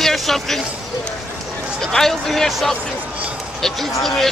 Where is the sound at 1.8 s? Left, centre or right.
Centre.